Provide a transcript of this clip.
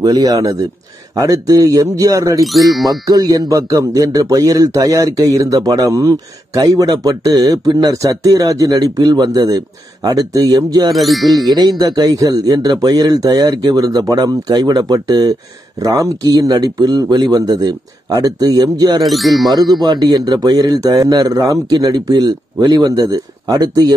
வெளியானது. அடுத்து எம்ஜிஆர் நடிப்பில் மக்கள் என் பக்கம் என்ற பெயரில் தயாரிக்க இருந்த படம் கைவிடப்பட்டு பின்னர் சத்யராஜ் நடிப்பில் வந்தது. அடுத்து எம்ஜிஆர் நடிப்பில் இணைந்த கைகள் என்ற பெயரில் தயாரிக்கவிருந்த படம் கைவிடப்பட்டு ராம்கியின் நடிப்பில் வெளிவந்தது. அடுத்து எம்ஜிஆர் நடிப்பில் மருதுபாண்டி என்ற பெயரில் பின்னர் ராம்கி நடிப்பில் வெளிவந்தது. அடுத்து